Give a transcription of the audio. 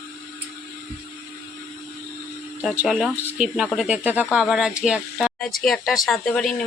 তা চলো স্কিপ না করে দেখতে থাকো। আবার আজকে একটা শ্রাদ্ধ বাড়ি।